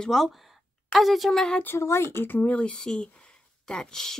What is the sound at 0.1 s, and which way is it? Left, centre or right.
A woman's voice, centre.